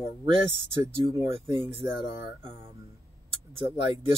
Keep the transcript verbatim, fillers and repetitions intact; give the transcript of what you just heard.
Risks, to do more things that are um, to like